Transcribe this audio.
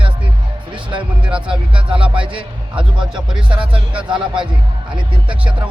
असतील, श्री शिलाई मंदिराचा विकास झाला पाहिजे, आजूबाजूच्या परिसराचा विकास झाला पाहिजे आणि तीर्थक्षेत्र.